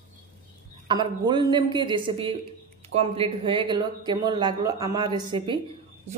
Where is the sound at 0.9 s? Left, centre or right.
Centre.